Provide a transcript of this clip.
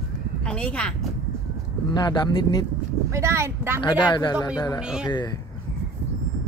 ทางนี้ค่ะ หน้าดำนิด ไม่ได้ดำไม่ได้คุณต้องไปอยู่ตรงนี้ โอเค